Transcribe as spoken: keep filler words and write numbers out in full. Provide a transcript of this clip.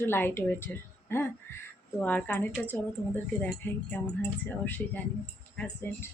Light ওয়েটের। হ্যাঁ, তো আর কানেরটা চলো তোমাদেরকে দেখাই কেমন হয়েছে, অবশ্যই জানি। হাজব্যান্ড।